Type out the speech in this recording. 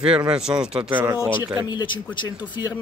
Firme sono state raccolte? Sono circa 1500 firme.